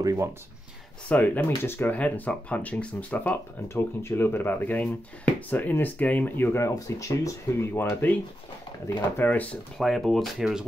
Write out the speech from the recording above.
We want. So let me just go ahead and start punching some stuff up and talking to you a little bit about the game. So in this game, you're going to obviously choose who you want to be. You're going to have various player boards here as